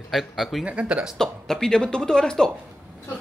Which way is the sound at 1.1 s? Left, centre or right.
Centre.